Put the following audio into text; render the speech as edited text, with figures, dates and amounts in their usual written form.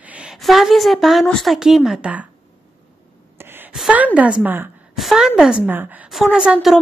Βάδιζε πάνω στα κύματα. «Φάντασμα! Φάντασμα!» φώναζαν.